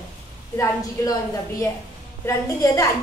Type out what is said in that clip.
இது 5 கிலோ. இது அப்படியே ரெண்டும் சேர்ந்து.